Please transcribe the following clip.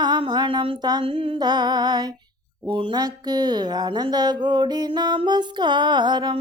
மனம் தந்தாய், உனக்கு அனந்த கோடி நமஸ்காரம்.